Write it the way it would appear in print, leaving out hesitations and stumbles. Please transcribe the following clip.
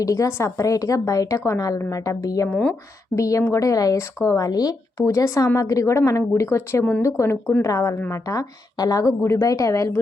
విడిగా సపరేట్గా బయట కొనాలన్నమాట. బియ్యం కూడా ఇలా వేసుకోవాలి. పూజా సామాగ్రి కూడా మనం గుడికి వచ్చే ముందు కొనుక్కుని రావాలన్నమాట. ఎలాగో గుడి బయట అవైలబుల్.